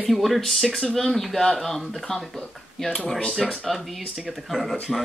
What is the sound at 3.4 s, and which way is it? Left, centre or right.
Speech, centre.